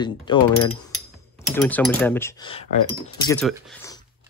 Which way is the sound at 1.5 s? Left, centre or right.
Centre.